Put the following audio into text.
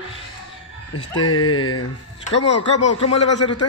¿Cómo le va a hacer usted?